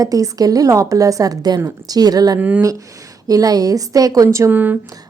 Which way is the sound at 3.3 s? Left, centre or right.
Right.